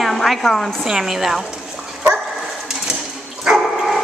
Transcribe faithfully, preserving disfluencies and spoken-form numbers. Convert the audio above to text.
I call him Sammy, though.